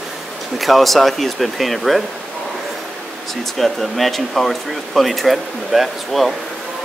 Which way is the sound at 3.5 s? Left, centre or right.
Centre.